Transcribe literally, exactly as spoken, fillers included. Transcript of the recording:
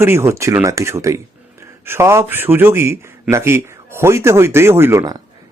হচ্ছিল না কিছুতেই। সব সুযোগই নাকি হইতে হইতেই হইল না।